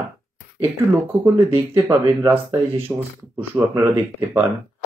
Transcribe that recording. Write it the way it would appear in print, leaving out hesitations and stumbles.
একটু লক্ষ্য করলে দেখতে পাবেন রাস্তায় যে সমস্ত পশু আপনারা দেখতে পান,